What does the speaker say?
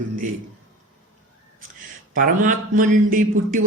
ఉంది. పరమాత్మ నుండి పుట్టి.